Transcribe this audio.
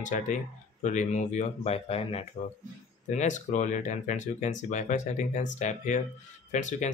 Setting to remove your Wi-Fi network. Then guys, scroll it and friends, you can see Wi-Fi settings and tap here. Friends, you can